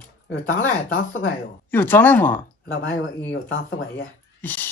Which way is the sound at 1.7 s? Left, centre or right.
Centre.